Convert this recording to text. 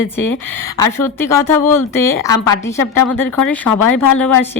আর সত্যি কথা বলতে পাটিসাপটা আমাদের ঘরে সবাই ভালোবাসে।